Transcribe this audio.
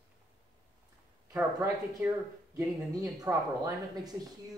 Chiropractic care, getting the knee in proper alignment makes a huge